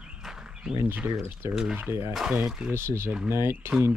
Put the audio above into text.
Wednesday or Thursday, I think. This is a 19.